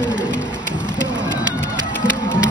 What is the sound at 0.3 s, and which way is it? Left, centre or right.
Music, right.